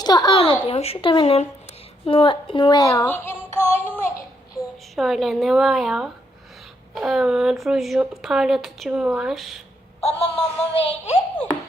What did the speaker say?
İşte öyle diyor. Şurada benim Nuea. Benim karnım acıktı. Şöyle Nivea. Ruju parlatıcım var. Bana mama verecek misin?